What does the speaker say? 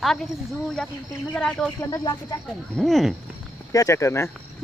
आपके किसी जू या फिर कहीं नजर आए तो उसके अंदर जाके चेक करें। क्या चेक करना है?